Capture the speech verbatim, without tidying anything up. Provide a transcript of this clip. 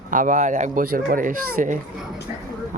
আবার এক বছর পরে এসছে।